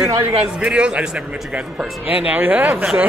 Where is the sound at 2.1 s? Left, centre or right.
Right; by 3.0 s centre.